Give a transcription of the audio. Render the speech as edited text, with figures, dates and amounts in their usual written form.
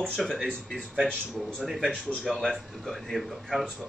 Most of it is vegetables. Any vegetables we've got left, we've got in here, we've got carrots, we've got